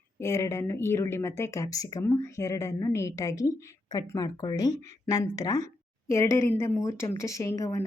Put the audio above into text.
ಎರಡನ್ನು, ಈರುಳ್ಳಿ ಮತ್ತು ಕ್ಯಾಪ್ಸಿಕಮ್ ಎರಡನ್ನು ನೀಟಾಗಿ ಕಟ್ ಮಾಡಿಕೊಳ್ಳಿ. ನಂತರ 2ರಿಂದ 3 ಚಮಚ ಶೇಂಗಾವನ್ನು.